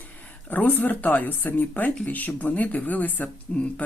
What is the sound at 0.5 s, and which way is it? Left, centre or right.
Speech, left.